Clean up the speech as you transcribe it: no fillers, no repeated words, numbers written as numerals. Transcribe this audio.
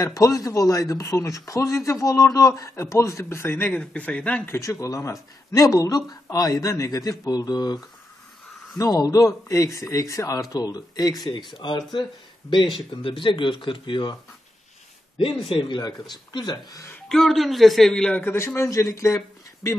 Pozitif olaydı bu sonuç pozitif olurdu. Pozitif bir sayı negatif bir sayıdan küçük olamaz. Ne bulduk? A'yı da negatif bulduk. Ne oldu? Eksi eksi artı oldu. Eksi eksi artı B şıkkında bize göz kırpıyor. Değil mi sevgili arkadaşım? Güzel. Gördüğünüzde sevgili arkadaşım öncelikle bir